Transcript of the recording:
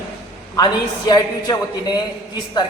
आणि CITUच्या वतीने 30 तारखेला.